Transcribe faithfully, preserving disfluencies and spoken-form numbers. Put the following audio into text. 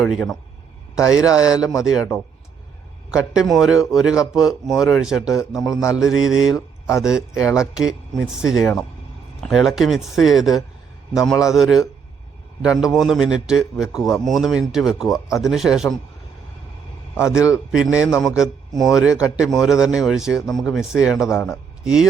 ഒഴിക്കണം. തൈരായാലും മതി കേട്ടോ. കട്ടി മോര് ഒരു കപ്പ് മോരൊഴിച്ചിട്ട് നമ്മൾ നല്ല രീതിയിൽ അത് ഇളക്കി മിക്സ് ചെയ്യണം. ഇളക്കി മിക്സ് ചെയ്ത് നമ്മളതൊരു രണ്ട് മൂന്ന് മിനിറ്റ് വെക്കുക, മൂന്ന് മിനിറ്റ് വെക്കുക. അതിനുശേഷം അതിൽ പിന്നെയും നമുക്ക് മോര്, കട്ടി മോര് തന്നെ ഒഴിച്ച് നമുക്ക് മിക്സ് ചെയ്യേണ്ടതാണ്. ഈ.